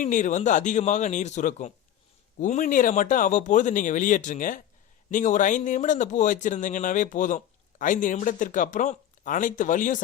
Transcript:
நீர் வந்து அதிகமாக நீர் சுரக்கும். உமிழ்நீரை மட்டும் அவ்வப்பொழுது நீங்கள் வெளியேற்றுங்க. நீங்கள் ஒரு 5 நிமிடம் அந்த பூவை வச்சுருந்தீங்கன்னாவே போதும். 5 நிமிடத்திற்கு அப்புறம் அனைத்து வலியும்.